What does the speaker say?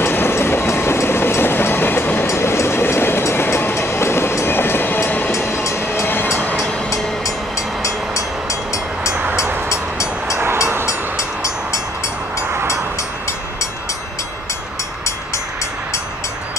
(no speech)